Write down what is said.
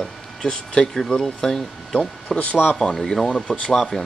Just take your little thing. Don't put a slop on there. You don't want to put sloppy on.